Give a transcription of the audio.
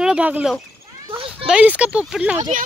थोड़ा भाग लो भाई, इसका पोपट ना हो जाए।